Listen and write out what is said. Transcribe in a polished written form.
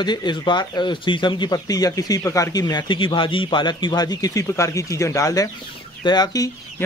इस बार शीशम की पत्ती या किसी प्रकार की मेथी की भाजी, पालक की भाजी, किसी प्रकार की चीज़ें डाल दें ताकि।